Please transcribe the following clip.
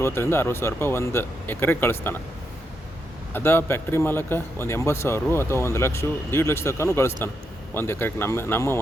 40ರಿಂದ 60,000 ರೂಪಾಯಿ ಒಂದು ಎಕರೆಗೆ ಗಳಿಸ್ತಾನೆ. ಅದೇ ಫ್ಯಾಕ್ಟ್ರಿ ಮಾಲಕ ಒಂದು 80,000 ಅಥವಾ 1 ಲಕ್ಷ, 1.5 ಲಕ್ಷ ತನಕನೂ ಗಳಿಸ್ತಾನೆ ಒಂದು ಎಕರೆಗೆ. ನಮ್ಮ ನಮ್ಮ.